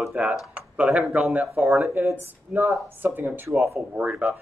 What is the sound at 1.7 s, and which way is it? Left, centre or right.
Speech, centre.